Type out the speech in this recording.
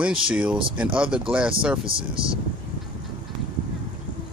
Windshields and other glass surfaces.